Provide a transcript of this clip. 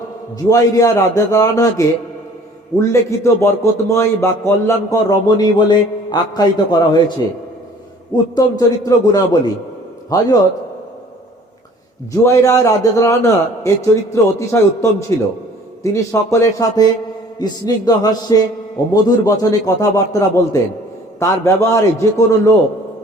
জুয়াইরিয়া রাদিয়াল্লাহু আনহাকে উল্লেখিত বরকতময় বা কল্যাণকর রমণী বলে আখ্যায়িত করা হয়েছে। উত্তম চরিত্র গুণাবলী। হযরত জুয়াইরা রাদিয়াল্লাহু আনহা এর চরিত্র অতিশয় উত্তম ছিল। তিনি সকলের সাথে স্নিগ্ধ হাস্যে ও মধুর বচনে কথাবার্তা বলতেন। তার ব্যবহারে যে কোনো লোক